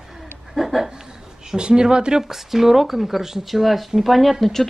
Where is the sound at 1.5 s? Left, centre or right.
Centre.